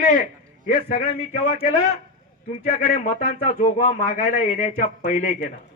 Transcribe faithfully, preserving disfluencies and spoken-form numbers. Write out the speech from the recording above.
हे सगळं मी केव्हा केलं? तुमच्याकडे मतांचा जोगवा मागायला येण्याच्या पहिले केलं.